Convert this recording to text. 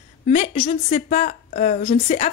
Mais je ne sais pas, je ne sais